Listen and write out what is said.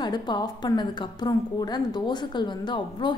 அடுப்பு ஆஃப் பண்ணதுக்கப்புறம் கூட அந்த தோசைக்கல் வந்து அவ்வளோ.